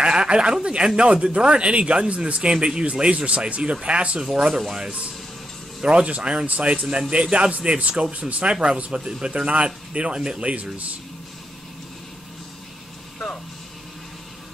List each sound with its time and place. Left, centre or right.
0.0 s speech: right
4.2 s speech: centre
5.8 s speech: right
10.4 s speech: right